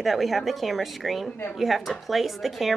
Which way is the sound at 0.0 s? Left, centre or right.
Centre.